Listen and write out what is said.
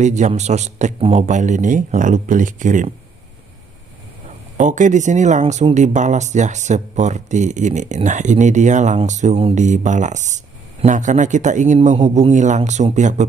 Jamsostek Mobile ini, lalu pilih kirim. Oke, di sini langsung dibalas ya seperti ini. Nah, ini dia langsung dibalas. Nah, karena kita ingin menghubungi langsung pihak